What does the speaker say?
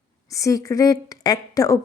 Secret একটা।